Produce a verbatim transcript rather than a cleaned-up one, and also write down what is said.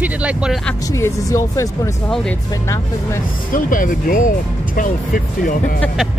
Treat it like what it actually is, is your first bonus for holiday. It's a bit naff, isn't it? Still better than your twelve fifty on a...